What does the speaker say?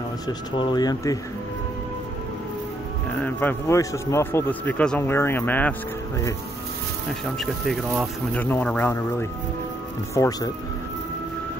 It's just totally empty. And if my voice is muffled, it's because I'm wearing a mask. Actually, I'm just gonna take it off. I mean, there's no one around to really enforce it.